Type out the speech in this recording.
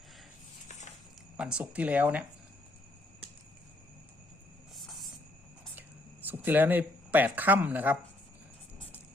วันศุกร์ที่แล้วเนี่ย ศุกร์ที่แล้วใน8ค่ำนะครับ